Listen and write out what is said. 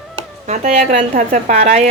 आता या ग्रंथाचं पारायण.